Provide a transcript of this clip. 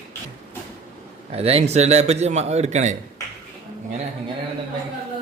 അതാ instant app എടുക്കണേ. ഇങ്ങനെയാണെന്നുണ്ടെങ്കിൽ.